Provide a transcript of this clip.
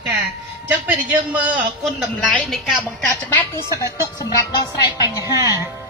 ចាអញ្ចឹងពេលដែលយើងមើលគុណតម្លៃនៃការបង្កើតច្បាប់គឺសុទ្ធតែទុកសម្រាប់ដោះស្រាយបញ្ហា។